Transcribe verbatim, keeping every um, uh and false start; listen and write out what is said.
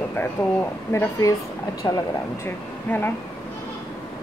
होता है, तो मेरा फेस अच्छा लग रहा है मुझे, है ना।